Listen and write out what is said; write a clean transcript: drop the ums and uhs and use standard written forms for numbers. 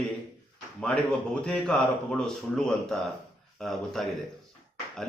ಮಾಡಿರುವ ಬಹುತೇಕ ಆರೋಪಗಳು ಸುಳ್ಳು ಅಂತ ಗೊತ್ತಾಗಿದೆ.